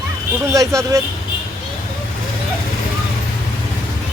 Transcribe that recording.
कुठून जायचं अद्वैत?